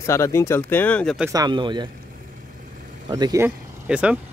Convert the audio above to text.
सारा दिन चलते हैं जब तक शाम ना हो जाए। और देखिए ये सब।